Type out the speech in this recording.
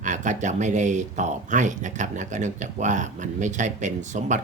ก็จะไม่ได้ตอบให้นะครับนะก็เนื่องจากว่ามันไม่ใช่เป็นสมบัติ